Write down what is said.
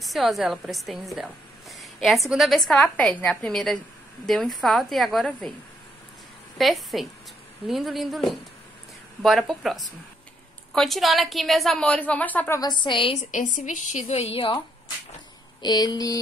Ansiosa ela por esse tênis dela. É a segunda vez que ela pede, né? A primeira deu em falta e agora veio. Perfeito. Lindo, lindo, lindo. Bora pro próximo. Continuando aqui, meus amores, vou mostrar pra vocês esse vestido aí, ó. Ele